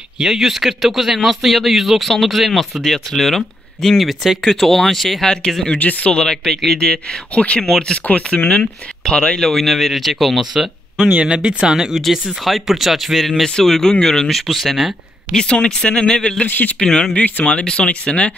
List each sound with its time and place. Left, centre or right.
0.2 s speech: centre
4.5 s speech: centre
5.2 s speech: left
5.8 s speech: left
6.1 s speech: centre
7.3 s speech: left
9.5 s speech: centre
11.2 s speech: right
11.7 s speech: centre
13.4 s speech: centre
15.3 s speech: left
16.4 s speech: left
16.8 s speech: centre
17.5 s speech: left